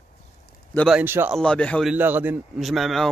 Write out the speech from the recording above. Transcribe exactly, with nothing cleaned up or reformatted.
دابا ان شاء الله بحول الله غادي نجمع معاهم.